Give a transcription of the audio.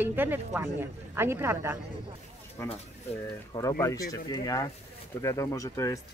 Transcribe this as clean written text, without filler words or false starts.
Internet kłamie, a nieprawda. Pana, choroba i szczepienia, to wiadomo, że to jest.